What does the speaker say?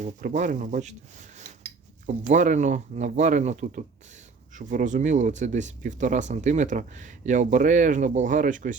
Приварено, бачите? Обварено, наварено тут, от, щоб ви розуміли, оце десь 1,5 сантиметра. Я обережно болгарочкою.